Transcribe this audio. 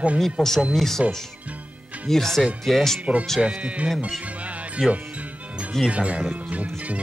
Μήπως ο μύθος ήρθε και έσπρωξε αυτή την ένωση ή όχι; Ή ήταν έρωτας; Εγώ πιστεύω.